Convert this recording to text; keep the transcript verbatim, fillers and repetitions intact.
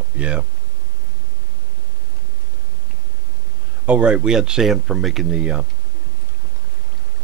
Yeah. Oh, right, we had sand from making the, uh,